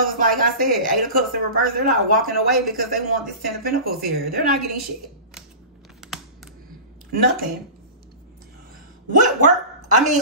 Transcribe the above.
Like I said, Eight of Cups in reverse, they're not walking away because they want this Ten of Pentacles here. They're not getting shit. Nothing. What work? I mean,